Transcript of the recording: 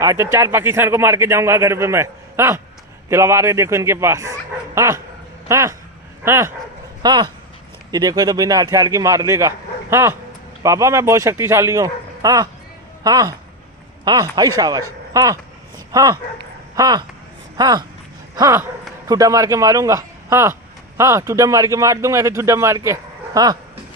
आज तो 4 पाकिस्तान को मार के जाऊंगा घर पे मैं। हाँ तलवार है देखो इनके पास। हाँ हाँ हाँ हाँ, ये देखो, ये तो बिना हथियार की मार देगा। हाँ पापा मैं बहुत शक्तिशाली हूँ। हाँ हाँ हाँ, हाई शाबाश। हाँ हाँ हाँ हाँ हाँ, ठुड्डा मार के मारूंगा। हाँ हाँ, ठुड्डा मार के मार दूंगा ऐसे ठुड्डा मार के। हाँ।